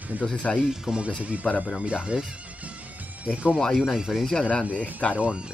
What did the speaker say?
Entonces ahí como que se equipara, pero mirá, ¿ves? Es como hay una diferencia grande, es carón.